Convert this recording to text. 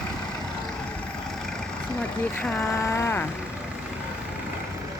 สวัสดีค่ะ